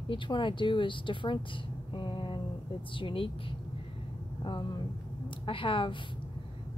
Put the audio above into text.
Each one I do is different and it's unique. I